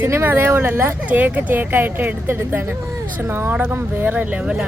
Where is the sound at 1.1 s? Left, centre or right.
Centre.